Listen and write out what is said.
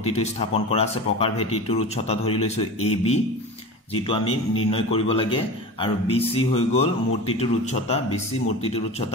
মূৰ্তিটো স্থাপন কৰা আছে। পকাৰ ভেটিটোৰ উচ্চতা ধৰি লৈছোঁ AB, যিটো আমি নিৰ্ণয় কৰিব লাগে, আৰু BC হৈ গ'ল মূৰ্তিটোৰ উচ্চতা, BC মূৰ্তিটোৰ উচ্চতা।